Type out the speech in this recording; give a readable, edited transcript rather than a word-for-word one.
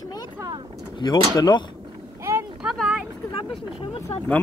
Meter. Wie hoch denn noch? Papa, insgesamt ist mit 25.